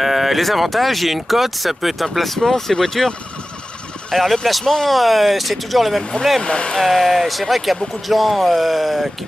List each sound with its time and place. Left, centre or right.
0.0 s speech: centre
4.1 s speech: centre
6.4 s speech: left
6.7 s speech: centre